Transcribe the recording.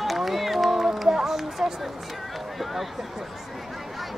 With the Saracens.